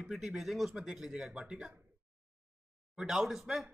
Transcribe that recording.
PPT भेजेंगे, उसमें देख लीजिएगा एक बार, ठीक है। कोई डाउट इसमें?